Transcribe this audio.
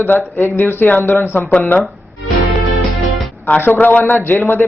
विरोधात एक दिवसीय आंदोलन संपन्न. अशोकरावांना जेलमध्ये.